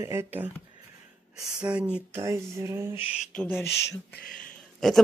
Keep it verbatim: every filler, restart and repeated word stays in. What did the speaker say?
Это санитайзеры. Что дальше? Это